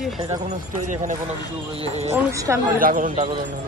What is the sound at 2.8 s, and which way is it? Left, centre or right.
Speech, right.